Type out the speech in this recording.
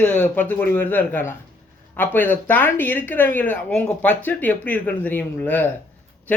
10 கோடி பேர் தான் இருக்கானா. அப்போ இதை தாண்டி இருக்கிறவங்க உங்கள் பட்ஜெட் எப்படி இருக்குன்னு தெரியும்ல.